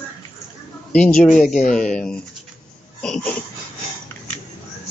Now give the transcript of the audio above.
Injury again.